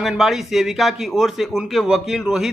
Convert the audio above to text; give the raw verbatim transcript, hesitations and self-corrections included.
आंगनबाड़ी सेविका की ओर से उनके वकील रोहित।